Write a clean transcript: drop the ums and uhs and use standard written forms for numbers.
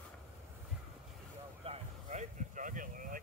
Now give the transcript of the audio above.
Right? Right?